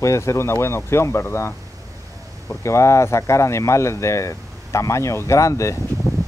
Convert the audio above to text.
Puede ser una buena opción, ¿verdad? Porque va a sacar animales de tamaños grandes.